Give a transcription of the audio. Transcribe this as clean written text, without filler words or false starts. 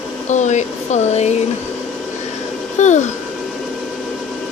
Alright, fine.